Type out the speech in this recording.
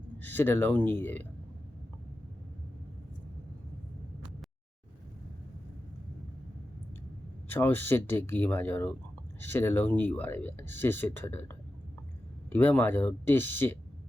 ရှစ်တလုံးညှိတယ်ဗျ။ 6 8 1ကီမှာကျွန်တော်တို့ရှစ်တလုံးညှိပါတယ်ဗျ။8 8ထွက်တဲ့အတွက်ဒီဘက်မှာကျွန်တော်တို့1 8။